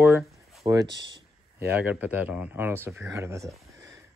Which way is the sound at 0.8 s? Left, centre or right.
Right.